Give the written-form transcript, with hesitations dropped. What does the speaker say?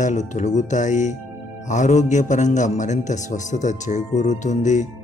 తొలగుతాయి. ఆరోగ్యపరంగా మరింత స్వస్థత చేకూరుతుంది.